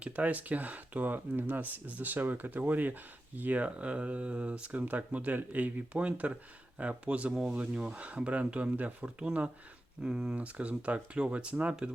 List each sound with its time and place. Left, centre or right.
0.0 s speech: right
10.3 s speech: centre